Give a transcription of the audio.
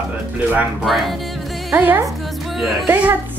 Blue and brown. Oh yeah? Yeah. They had.